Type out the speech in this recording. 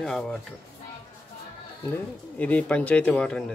ఆ వాటర్ ఇది పంచాయతీ వాటర్ అండి.